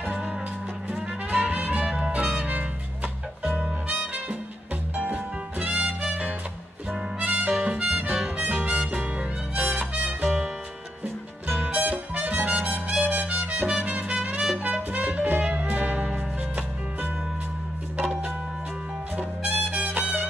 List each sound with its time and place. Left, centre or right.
1.3 s music: right
1.9 s music: centre
2.3 s music: right
7.2 s music: right
7.5 s music: centre
7.8 s music: right
11.8 s music: right
17.9 s music: right
19.7 s music: right